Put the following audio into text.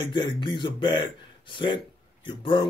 Like that, it leaves a bad scent. You burn.